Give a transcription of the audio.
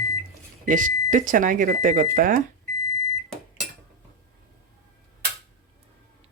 ಎಷ್ಟು ಚೆನ್ನಾಗಿರುತ್ತೆ ಗೊತ್ತಾ?